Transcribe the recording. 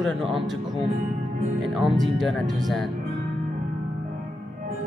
No am to komen un am sien Deena to sennen.